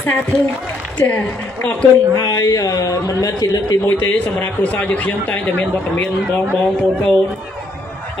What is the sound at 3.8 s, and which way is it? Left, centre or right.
A man's voice, left.